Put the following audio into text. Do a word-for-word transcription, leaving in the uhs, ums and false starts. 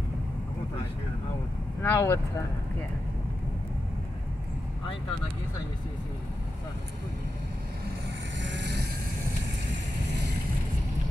A vontade, a outra. Na outra. É. A entrada aqui, essa aí, esse, esse, essa rampa todinha.